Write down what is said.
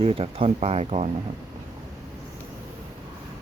ยืดจากท่อนปลายก่อนนะครับ